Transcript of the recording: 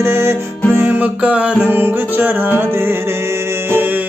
रे, प्रेम का रंग चढ़ा दे रे।